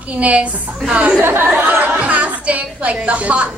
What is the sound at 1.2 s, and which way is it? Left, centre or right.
Speech, right.